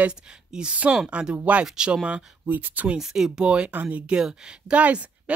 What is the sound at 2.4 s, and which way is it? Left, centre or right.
Speech, right.